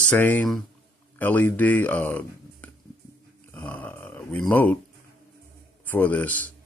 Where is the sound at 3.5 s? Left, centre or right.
Centre.